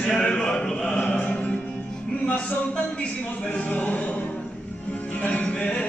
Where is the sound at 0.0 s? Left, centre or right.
Centre.